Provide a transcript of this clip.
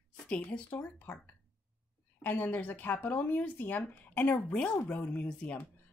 State Historic Park. And then there's a Capitol Museum and a Railroad Museum.